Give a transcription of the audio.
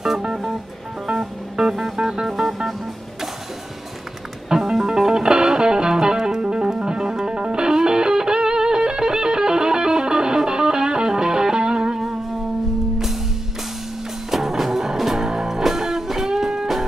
(no speech)